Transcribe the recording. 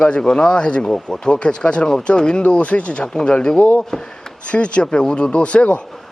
까지거나 해진 거 없고 도어 캐치 까칠한 거 없죠. 윈도우 스위치 작동 잘 되고 스위치 옆에 우드도 새거.